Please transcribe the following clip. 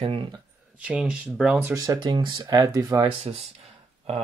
Can change browser settings, add devices.